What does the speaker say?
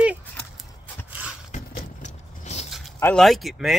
I like it, man.